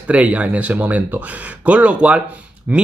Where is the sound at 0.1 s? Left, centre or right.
Right.